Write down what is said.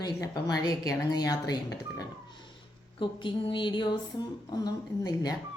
ഇല്ല, അപ്പം മഴയൊക്കെയാണെങ്കിൽ യാത്ര ചെയ്യാൻ പറ്റത്തില്ലല്ലോ. കുക്കിംഗ് വീഡിയോസും ഒന്നും ഇന്നില്ല.